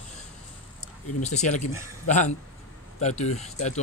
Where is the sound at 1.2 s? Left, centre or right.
Centre.